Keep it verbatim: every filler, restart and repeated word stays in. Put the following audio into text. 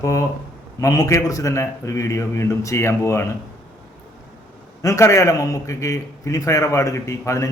അപ്പോൾ മമ്മൂക്കയെക്കുറിച്ച് തന്നെ ഒരു വീഡിയോ വീണ്ടും ചെയ്യാൻ പോവുകയാണ്. നിങ്ങൾക്കറിയാലോ, മമ്മൂക്കയ്ക്ക് film fair award കിട്ടി. പതിനഞ്ച്.